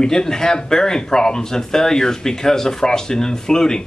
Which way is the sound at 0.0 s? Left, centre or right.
Centre.